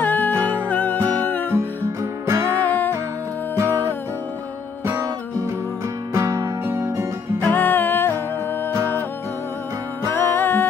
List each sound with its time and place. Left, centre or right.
0.0 s music: left
2.2 s music: right
2.6 s music: left
3.5 s music: right
4.8 s music: right
6.1 s music: right
7.5 s music: left
10.1 s music: left